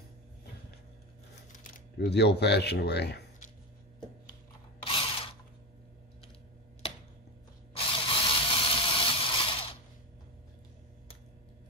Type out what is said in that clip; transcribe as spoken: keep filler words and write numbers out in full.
Do it the old-fashioned way.